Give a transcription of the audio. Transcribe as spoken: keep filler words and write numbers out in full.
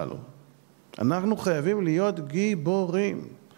אנחנו חייבים להיות גיבורים.